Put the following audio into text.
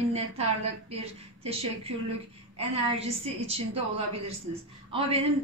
Minnettarlık, bir teşekkürlük enerjisi içinde olabilirsiniz. Ama benim